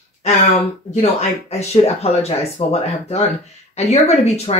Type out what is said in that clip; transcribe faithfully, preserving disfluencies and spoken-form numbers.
Um, you know, I, I should apologize for what I have done. And you're going to be trying.